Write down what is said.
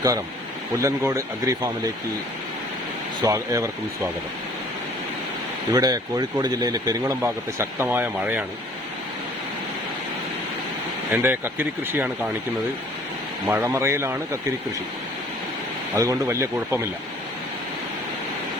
നമസ്കാരം. പുല്ലൻകോട് അഗ്രി ഫാമിലേക്ക് ഏവർക്കും സ്വാഗതം. ഇവിടെ കോഴിക്കോട് ജില്ലയിലെ പെരിങ്ങുളം ഭാഗത്ത് ശക്തമായ മഴയാണ്. എന്റെ കക്കിരി കൃഷിയാണ് കാണിക്കുന്നത്. മഴമറയിലാണ് കക്കിരി കൃഷി, അതുകൊണ്ട് വലിയ കുഴപ്പമില്ല.